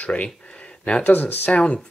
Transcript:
Now it doesn't sound